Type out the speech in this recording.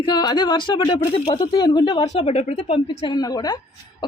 అదే వర్షం పడ్డప్పుడైతే బతుకుతాయి అనుకుంటే వర్షం పడ్డప్పుడైతే పంపించానన్నా కూడా.